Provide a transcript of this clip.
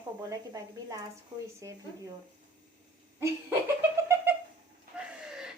ক'বলৈ কিবা কিবি লাজ কৰিছে ভিডিঅ'ত।